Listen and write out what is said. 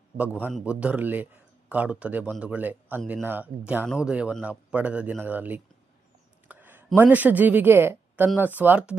ಭಗವಾನ್ ಬುದ್ಧರಲ್ಲಿ ಕಾಡುತ್ತದೆ ಬಂಧುಗಳೇ. ಅಂದಿನ ಜ್ಞಾನೋದಯವನ್ನು ಪಡೆದ ದಿನದಲ್ಲಿ ಮನುಷ್ಯ ಜೀವಿಗೆ ತನ್ನ ಸ್ವಾರ್ಥದ.